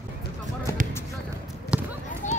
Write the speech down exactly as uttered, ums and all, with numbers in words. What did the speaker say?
اطلع بره.